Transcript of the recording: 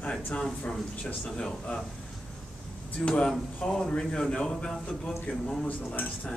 Hi, Tom from Chestnut Hill. Do Paul and Ringo know about the book, and when was the last time